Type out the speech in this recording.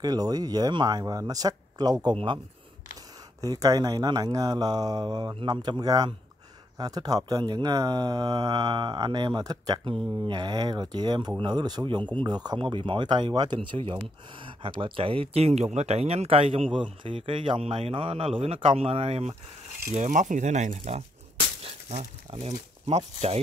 Cái lưỡi dễ mài và nó sắc lâu cùng lắm. Thì cây này nó nặng là 500g, thích hợp cho những anh em mà thích chặt nhẹ, rồi chị em phụ nữ là sử dụng cũng được, không có bị mỏi tay quá trình sử dụng, hoặc là chảy chuyên dụng nó chảy nhánh cây trong vườn. Thì cái dòng này nó lưỡi nó cong nên anh em dễ móc như thế này nè đó. Đó, anh em móc chảy.